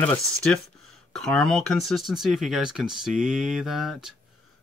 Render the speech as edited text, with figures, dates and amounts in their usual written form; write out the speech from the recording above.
Kind of a stiff caramel consistency, if you guys can see that.